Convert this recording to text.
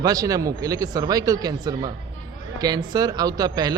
ગર્ભાશયના મુખ એટલે કે સર્વાઇકલ કેન્સરમાં કેન્સર આવતા પહેલાં.